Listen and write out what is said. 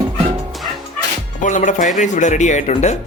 അപ്പോൾ നമ്മുടെ fried rice ഇവിടെ റെഡി ആയിട്ടുണ്ട്.